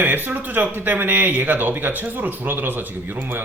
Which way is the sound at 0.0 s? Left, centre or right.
Right.